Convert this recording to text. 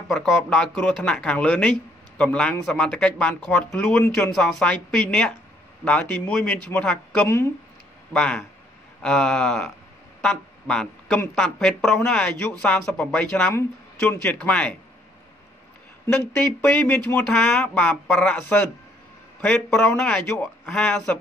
ប្រកបដោយគ្រោះថ្នាក់ខាងលើនេះ កម្លាំងសមត្ថកិច្ចបានឃាត់ខ្លួនជនសង្ស័យ2នាក់ ដោយទី1មានឈ្មោះថាកឹម បាទ អឺតាត់ បាទ កឹមតាត់ ភេទប្រុសណា អាយុ38ឆ្នាំ ជនជាតិខ្មែរ និងទី2មានឈ្មោះថា បាទ ប្រាក់សើត ភេទប្រុសហ្នឹង អាយុ